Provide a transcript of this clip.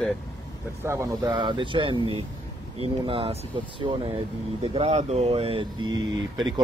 Versavano da decenni in una situazione di degrado e di